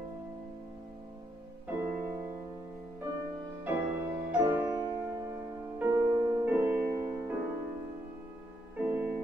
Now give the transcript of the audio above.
(no speech)